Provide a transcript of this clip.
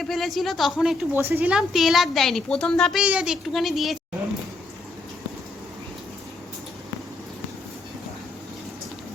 ফেলেছিল, তখন একটু বসেছিলাম, তেল আর দেয়নি। প্রথম ধাপেই যাতে একটুখানি দিয়ে।